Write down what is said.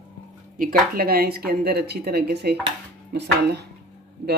ये कट लगाएं इसके अंदर अच्छी तरीके से मसाला।